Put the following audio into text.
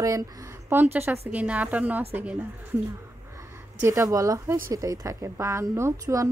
50 আছে কিনা, 58 আছে কিনা, না, যেটা বলা হয় সেটাই থাকে। 52, 54।